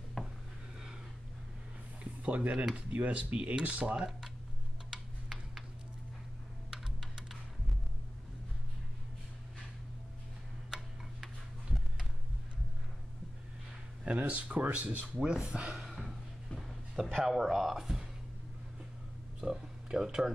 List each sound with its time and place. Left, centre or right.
0.2 s a sound: centre
2.2 s speech: right
4.9 s tick-tock: centre
10.7 s tick-tock: centre
14.0 s speech: right
15.1 s speech: centre
15.4 s speech: right
15.8 s a sound: centre
17.2 s speech: centre
19.4 s speech: centre